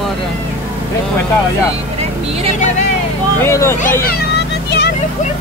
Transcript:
Tres cuetadas ya. Sí, tres, mire, ve. Mira, está ahí.